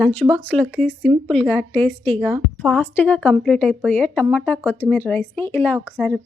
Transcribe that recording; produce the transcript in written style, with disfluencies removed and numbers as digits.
Lunch బాక్స్లోకి సింపుల్గా, టేస్టీగా, ఫాస్ట్గా కంప్లీట్ అయిపోయే టమాటా కొత్తిమీర రైస్ని ఇలా ఒకసారి.